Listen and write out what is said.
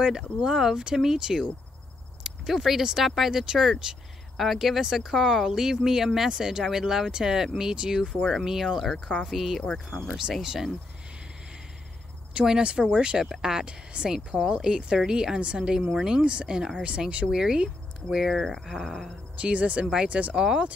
Would love to meet you. Feel free to stop by the church. Give us a call. Leave me a message. I would love to meet you for a meal or coffee or conversation. Join us for worship at St. Paul, 8:30 on Sunday mornings in our sanctuary, where Jesus invites us all.